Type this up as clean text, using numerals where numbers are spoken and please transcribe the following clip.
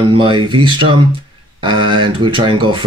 My Vstrom, and we'll try and go for